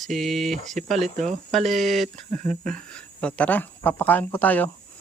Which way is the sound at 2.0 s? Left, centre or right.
Right.